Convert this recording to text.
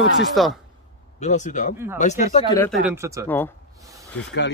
Nebo 300. Byla jsi tam? Majster taky, ne? Týden přece. No. Česká.